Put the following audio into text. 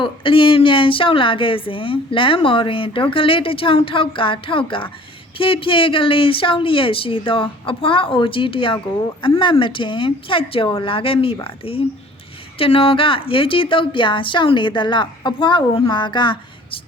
အလျင်မြန်လျှောက်လာခဲ့စဉ်လမ်းပေါ်တွင်ဒုတ်ကလေးတစ်ချောင်းထောက်ကာထောက်ကာဖြည်းဖြည်းကလေးလျှောက်လျက်ရှိသော အဖွားအိုကြီးတယောက်ကို အမှတ်မထင်ဖြတ်ကျော်လာခဲ့မိပါသည်။ကျွန်တော်ကရဲကြီးတုတ်ပြလျှောက်နေသလောက်အဖွားအိုမှာက။